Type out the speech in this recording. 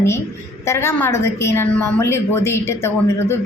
ತರ್ಗ ಮಾಡೋದಕ್ಕೆ ನಾನು ಮಾಮೂಲಿ ಗೋಧಿ ಹಿಟ್ಟೆ ತೊಗೊಂಡಿರೋದು.